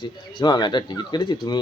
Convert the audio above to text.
সীমা, আমি একটা টিকিট কেটেছি, তুমি।